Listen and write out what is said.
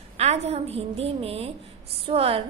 आज हम हिंदी में स्वर।